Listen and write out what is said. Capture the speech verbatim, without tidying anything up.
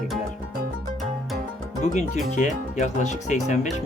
Bugün Türkiye yaklaşık seksen beş.